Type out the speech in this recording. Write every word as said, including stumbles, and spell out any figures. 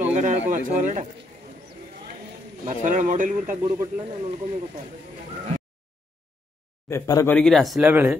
ମାଛ ବାଲାଟା ମାଛ ବାଲା ମଡେଲ ତା ଗୋଡ଼ କଟିଲା ନା ନହେଲେ କଣ କଥା? ବେପାର କରିକିରି ଆସିଲା ବେଳେ।